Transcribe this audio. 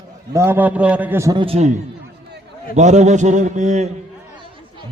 নাম আমরা অনেকে শুনেছি, 12 বছরের মেয়ে।